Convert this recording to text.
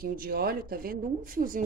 De óleo, tá vendo? Um fiozinho.